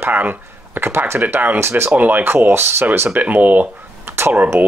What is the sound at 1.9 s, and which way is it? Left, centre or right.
Speech, right.